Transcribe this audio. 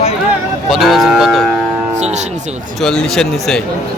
কত বলছেন? কত? 40-এর নিচে বলছি। 40-এর নিচে।